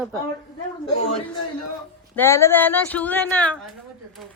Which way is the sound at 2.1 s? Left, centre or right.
Centre.